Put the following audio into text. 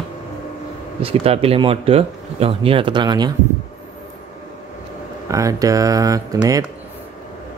Terus kita pilih mode. Oh, ini ada keterangannya. Ada knet.